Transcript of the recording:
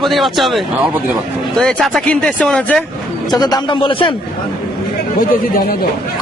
দিনে বাচ্চা হবে? হ্যাঁ, অল্প দিনে বাচ্চা। তো এই চাচা কিনতে এসছে মনে হচ্ছে। চাচা দাম টাম বলেছেন?